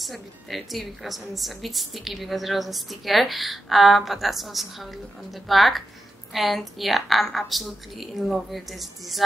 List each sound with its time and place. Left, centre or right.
0.0 s a woman's voice: centre